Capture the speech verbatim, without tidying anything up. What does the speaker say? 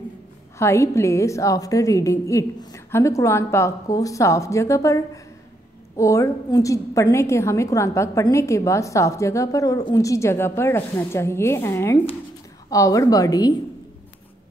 high place after reading it. हमें कुरान पाक को साफ़ जगह पर और ऊंची पढ़ने के हमें कुरान पाक पढ़ने के बाद साफ़ जगह पर और ऊंची जगह पर रखना चाहिए। And our body.